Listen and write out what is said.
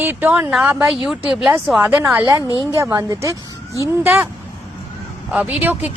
நாம யூடியூப்ல. ஸோ அதனால நீங்க வந்துட்டு இந்த வீடியோக்கு.